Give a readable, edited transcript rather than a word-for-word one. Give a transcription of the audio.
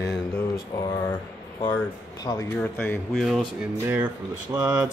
And those are hard polyurethane wheels in there for the slides.